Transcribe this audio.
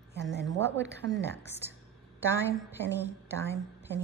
And then what would come next? Dime, penny, dime, penny.